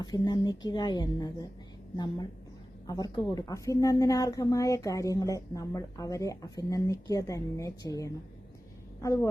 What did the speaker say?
അഭിനന്ദിക്കുക എന്നത് നമ്മൾ അവർക്ക് അഭിനന്ദനാർഹമായ കാര്യങ്ങളെ നമ്മൾ അവരെ അഭിനന്ദിക്കുക തന്നെ ചെയ്യണം. അതുപോലെ.